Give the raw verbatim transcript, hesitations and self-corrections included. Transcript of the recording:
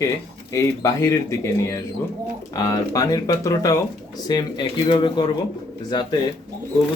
এই বাহিরের দিকে নিয়ে আসব। আর পানির পাত্রটাও সেম একইভাবে করব, যাতে কবুতর।